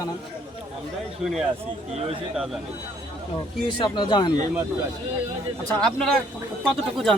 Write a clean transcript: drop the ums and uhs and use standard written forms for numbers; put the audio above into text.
আমরাই শুনে আছি, কি হয়েছে তা জানি। ও, কি হয়েছে আপনারা জানেন না? এইমাত্র আছি। আচ্ছা, আপনারা কতটুকু জানেন?